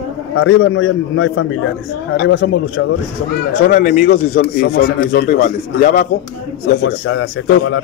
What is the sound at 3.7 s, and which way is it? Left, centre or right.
Speech, left.